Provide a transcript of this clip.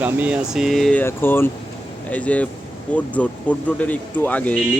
আমি আছি এখন এই যে পোর্ট রোডের একটু আগে।